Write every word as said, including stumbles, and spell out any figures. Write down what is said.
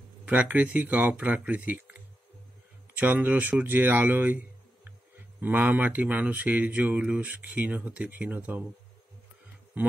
প্রাকৃতিক অপ্রাকৃতিক। চন্দ্র সূর্যের আলোয় মা মাটি মানুষের জৌলুস ক্ষীণ হতে ক্ষীণতম।